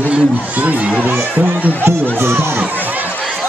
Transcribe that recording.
Lose 3. It'll be 3rd and 4 for the Tigers.